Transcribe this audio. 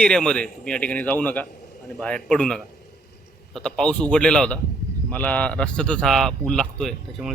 एरियामध्ये तुम्ही या ठिकाणी जाऊ नका आणि बाहेर पडू नका. आता पाऊस उघडलेला होता, मला रस्त्यातच हा पूल लागतोय, त्याच्यामुळे.